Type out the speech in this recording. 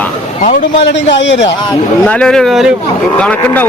അവിടെ മലടിയും കായ് തരാ. എന്നാലും ഒരു കണക്കുണ്ടാവും.